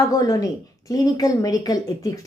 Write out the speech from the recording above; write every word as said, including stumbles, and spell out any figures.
చికాగోలోని clinical medical ethics.